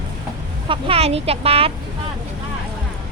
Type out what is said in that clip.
ผักพายนี่จักบาท